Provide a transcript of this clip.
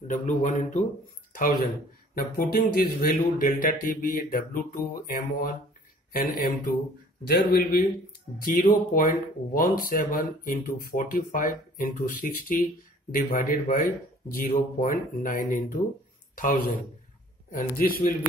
W1 into 1000. Now putting this value delta TB, W2, M1 and M2, there will be 0.17 into 45 into 60 divided by 0.9 into 1000, and this will be.